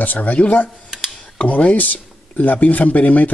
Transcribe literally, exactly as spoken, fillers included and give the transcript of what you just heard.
Ser de ayuda. Como veis, la pinza amperimetro.